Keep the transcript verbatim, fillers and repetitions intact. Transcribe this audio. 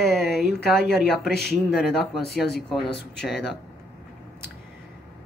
Il Cagliari a prescindere da qualsiasi cosa succeda.